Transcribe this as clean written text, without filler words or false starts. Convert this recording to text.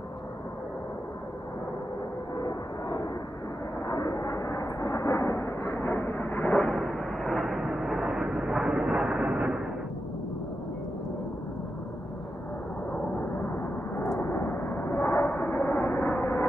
(no speech)